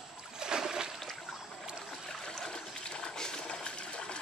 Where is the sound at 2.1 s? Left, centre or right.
Centre.